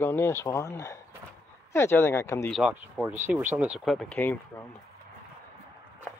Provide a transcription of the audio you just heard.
On this one. That's the other thing I come to these auctions for, to see where some of this equipment came from.